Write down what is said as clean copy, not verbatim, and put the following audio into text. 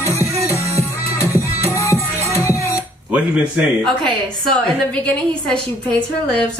What he been saying? Okay, so in the beginning he said she paints her lips.